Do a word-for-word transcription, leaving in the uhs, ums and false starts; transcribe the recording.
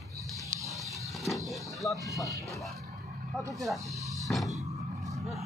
लाठी। हाँ, तू।